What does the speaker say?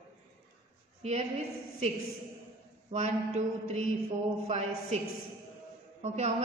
Here is 6. 1, 2, 3, 4, 5, 6. Okay, how